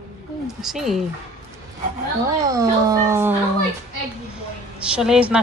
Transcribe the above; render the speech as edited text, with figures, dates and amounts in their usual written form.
See. Oh. Sholay is.